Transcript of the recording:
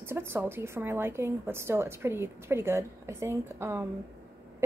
It's a bit salty for my liking, but still, it's pretty good, I think.